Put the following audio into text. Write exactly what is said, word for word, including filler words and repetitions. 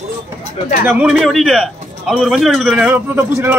இந்த மூணு மீன் வெட்டிட்டு அவர் ஒரு வஞ்சிரம் வெட்டி கொடுத்துருங்க. பூசி நல்லா.